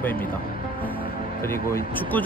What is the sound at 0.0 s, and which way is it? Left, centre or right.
Speech, centre.